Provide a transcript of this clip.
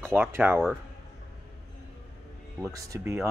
Clock tower looks to be